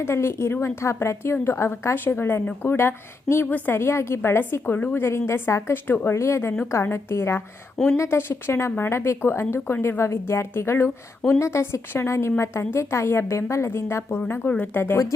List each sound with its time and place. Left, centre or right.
0.0 s a woman's voice: left
5.0 s a woman's voice: left
5.7 s a woman's voice: left
10.0 s a woman's voice: left